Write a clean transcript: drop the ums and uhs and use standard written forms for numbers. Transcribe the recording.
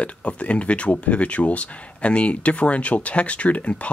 Of the individual pivitules and the differential textured and